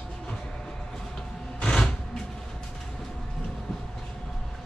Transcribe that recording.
(no speech)